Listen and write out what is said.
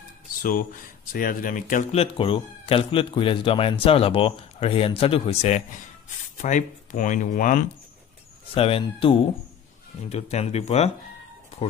চ' ইয়াৰ যদি আমি কেলকুলেট কৰোঁ, কেলকুলেট কৰিলে যিটো আমাৰ এনচাৰ ওলাব আৰু সেই এনচাৰটো হৈছে 5.172 into 10 to the power.